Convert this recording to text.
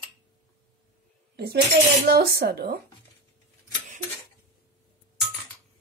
Vezmete jedlou sodu.